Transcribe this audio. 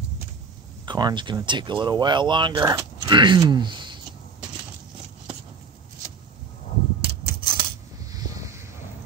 Corn's gonna take a little while longer.